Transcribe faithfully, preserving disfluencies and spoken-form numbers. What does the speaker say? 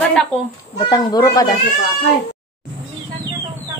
Ba't ako? Batang buro ka da. Ay.